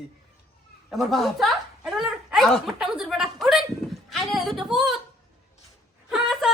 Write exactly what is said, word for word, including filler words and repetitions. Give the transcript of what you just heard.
আমার বাপ। এটা হলো এই মোটা মজুর বেটা উঠেন আইনে দুটো পুত। হ্যাঁ।